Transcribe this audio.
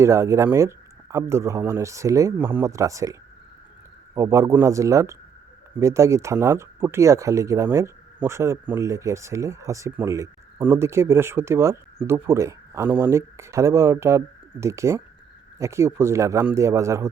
গ্রামের আব্দুর রহমানের ছেলে মোহাম্মদ রাসেল ও বরগুনা জেলার বেতাগী থানার পুটিয়াখালী গ্রামের মোশারেফ মল্লিকের ছেলে হাসিব মল্লিক। অন্যদিকে বৃহস্পতিবার দুপুরে আনুমানিক 12:30টার দিকে একই উপজেলার রামদিয়া বাজার।